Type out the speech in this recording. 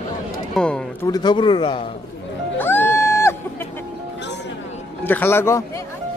또 우리 더불어라. 이제 갈라고?